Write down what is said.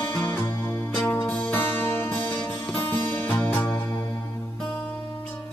(no speech)